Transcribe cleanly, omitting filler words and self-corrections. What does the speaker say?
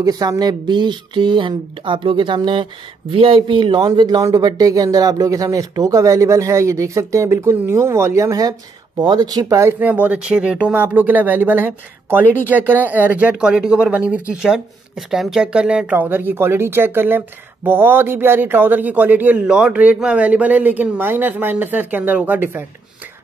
के सामने beech tree आप लोगों के सामने VIP lawn with lawn दुपट्टे के अंदर आप लोगों के सामने स्टॉक अवेलेबल है। ये देख सकते हैं, बिल्कुल न्यू वॉल्यूम है, बहुत अच्छी प्राइस में, बहुत अच्छे रेटों में आप लोग के लिए अवेलेबल है। क्वालिटी चेक करें, एयरजेट क्वालिटी के ऊपर बनी हुई इसकी shirt, stamp check कर लें, ट्राउज़र की क्वालिटी चेक कर लें, बहुत ही प्यारी ट्राउज़र की क्वालिटी है, लॉट रेट में अवेलेबल है, लेकिन माइनस माइनस है इसके अंदर होगा डिफेक्ट।